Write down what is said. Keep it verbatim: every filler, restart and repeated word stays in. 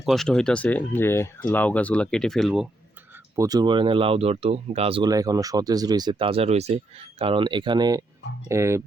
কষ্ট হইতাছে যে লাউ গাছগুলা কেটে ফেলবো। প্রচুর পরিমাণে লাউ ধরতো, গাছগুলো এখনও সতেজ রয়েছে, তাজা রয়েছে। কারণ এখানে।